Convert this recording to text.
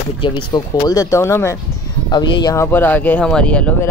फिर जब इसको खोल देता हूँ ना मैं, अब ये यहाँ पर आ गए हमारी एलोवेरा।